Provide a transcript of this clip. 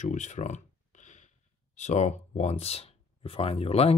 Choose from. So once you find your language,